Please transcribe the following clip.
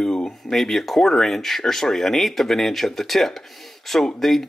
Maybe a quarter inch, or sorry, an eighth of an inch at the tip. So they